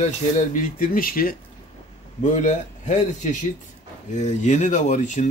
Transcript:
Şeyler biriktirmiş ki böyle her çeşit yeni de var içinde.